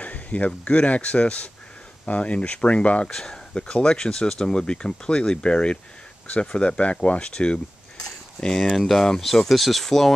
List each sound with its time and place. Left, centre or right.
0.0 s speech: left
3.1 s speech: centre
8.5 s speech: centre